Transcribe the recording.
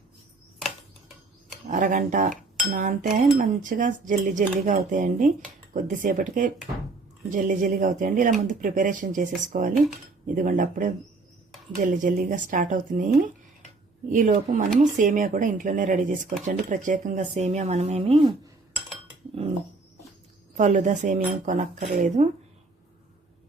అరగంట నానితే మంచిగా జల్లి జల్లిగా అవుతాయండి. కొద్దిసేపటికే జల్లి జల్లిగా అవుతాయండి. ఇలా ముందు ప్రిపరేషన్ చేసేసుకోవాలి. ఇదిగోండి, అప్పుడే జల్లి జల్లిగా స్టార్ట్ అవుతున్నాయి. ఈలోపు మనము సేమియా కూడా ఇంట్లోనే రెడీ చేసుకోవచ్చండి. ప్రత్యేకంగా సేమియా మనమేమి ఫలుదా సేమియా కొనక్కర్లేదు.